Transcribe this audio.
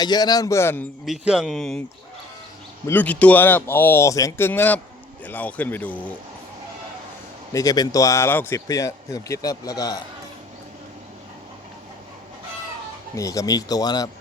เยอะนะเพื่อนมีเครื่อง ไม่รู้กี่ตัวนะครับอ๋อเสียงกึ่งนะครับ เดี๋ยวเราขึ้นไปดู นี่ก็เป็นตัว160พี่สมคิดนะครับ แล้วก็ นี่ก็มีอีกตัวนะครับ